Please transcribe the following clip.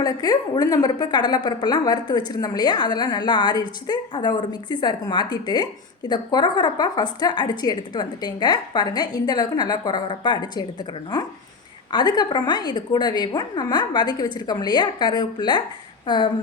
நம்மளுக்கு உளுந்தம்பருப்பு கடலைப்பருப்பெல்லாம் வறுத்து வச்சுருந்தோம் இல்லையா, அதெல்லாம் நல்லா ஆறிடுச்சுது. அதை ஒரு மிக்சி சாருக்கு மாற்றிட்டு இதை கொரகொரப்பாக ஃபஸ்ட்டு அடித்து எடுத்துகிட்டு வந்துட்டேங்க. பாருங்கள், இந்த அளவுக்கு நல்லா கொரகொரப்பாக அடித்து எடுத்துக்கிறணும். அதுக்கப்புறமா இது கூடவேவும் நம்ம வதக்கி வச்சுருக்கோம் இல்லையா, கருவேப்பிலை,